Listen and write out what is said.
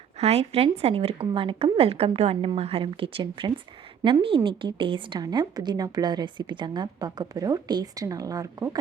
Hi friends, அனைவருக்கும் வணக்கம். Welcome to Annam Aharam kitchen. Friends, நம்ம இன்றைக்கி டேஸ்ட்டான புதினா புலாவ் ரெசிபி தாங்க பார்க்க போகிறோம். டேஸ்ட்டு நல்லாயிருக்கும்.